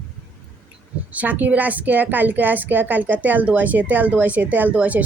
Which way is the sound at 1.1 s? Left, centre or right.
Right.